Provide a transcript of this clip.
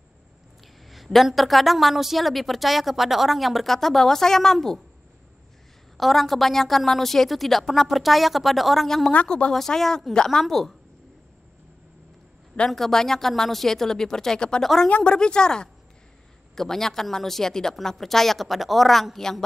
Dan terkadang manusia lebih percaya kepada orang yang berkata bahwa saya mampu. Orang kebanyakan manusia itu tidak pernah percaya kepada orang yang mengaku bahwa saya nggak mampu. Dan kebanyakan manusia itu lebih percaya kepada orang yang berbicara. Kebanyakan manusia tidak pernah percaya kepada orang yang